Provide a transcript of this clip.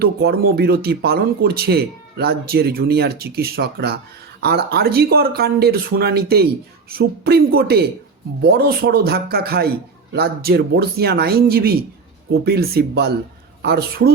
কর্মবিরতি পালন করছে রাজ্যের জুনিয়র চিকিৎসকরা। আর আরজিকর কাণ্ডের শুনানিতেই সুপ্রিম কোর্টে বড় সড় ধাক্কা খায় রাজ্যের বর্ষিয়ান আইনজীবী কপিল সিব্বল। আর শুরু।